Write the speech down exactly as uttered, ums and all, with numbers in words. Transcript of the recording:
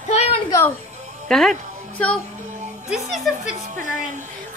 Tell me when to go. Go ahead. So this is a fidget spinner, and